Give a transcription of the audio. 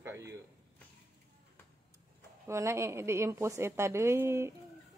Ka ieu. Guna diimpus eta deui.